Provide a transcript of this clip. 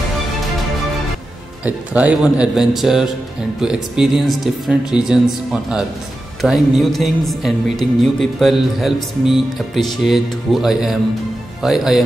I thrive on adventure and to experience different regions on earth. Trying new things and meeting new people helps me appreciate who I am, why I am.